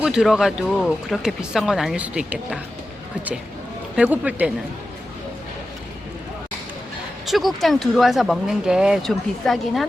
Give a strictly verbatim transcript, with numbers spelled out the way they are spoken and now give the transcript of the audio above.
들어가도 그렇게 비싼 건 아닐 수도 있겠다. 그치? 배고플 때는. 출국장 들어와서 먹는 게 좀 비싸긴 한.